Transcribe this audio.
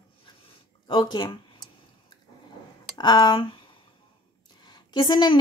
Okay, किसी ने।